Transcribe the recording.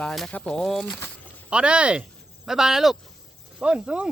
บายนะครับผม ออเด้ยบายบายนะลูก ต้นสูง.